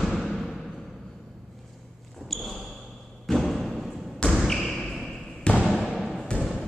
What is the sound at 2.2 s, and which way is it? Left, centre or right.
Basketball bounce, centre.